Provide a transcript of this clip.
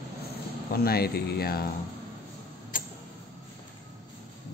Con này thì.